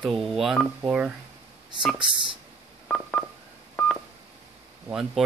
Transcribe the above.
To 146. 1.